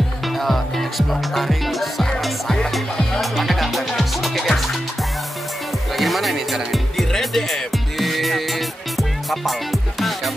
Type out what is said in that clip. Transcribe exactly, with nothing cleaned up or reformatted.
Uh, explore tari ini sangat-sangat menegangkan guys. Oke guys. Lagi di mana ini sekarang ini? Di R D M. Di kapal.